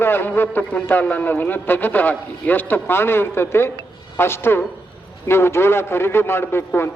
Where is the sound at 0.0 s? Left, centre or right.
Left.